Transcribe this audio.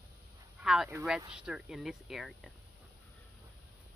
How it registered in this area.